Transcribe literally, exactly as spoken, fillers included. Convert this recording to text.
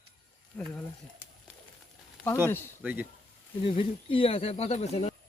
আছে, ভালো আছে। চল দেখি। কি আছে, বাধা পেছে না।